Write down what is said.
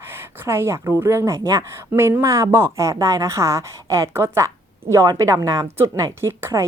ใครอยากรู้เรื่องไหนเนี่ยเม้นมาบอกแอดได้นะคะ แอดก็จะย้อนไปดำน้ำจุดไหนที่ใคร